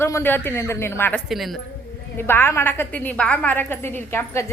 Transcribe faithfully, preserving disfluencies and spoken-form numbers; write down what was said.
ಮುಂದೆ ಹೇಳ್ತೀನಿ ಅಂದ್ರೆ ನೀನು ಮಾಡಿಸ್ತೀನಿ ನಿಂದು. ನೀ ಭಾಳ ಮಾಡಾಕತ್ತೀನಿ, ನೀ ಭಾಳ ಮಾರಾಕತ್ತೀನಿ ನೀನು ಕೆಂಪು ಗಜ್ಜರಿ.